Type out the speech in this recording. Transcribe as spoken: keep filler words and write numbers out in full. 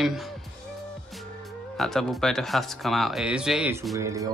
That double bed will have to come out. It is, it is really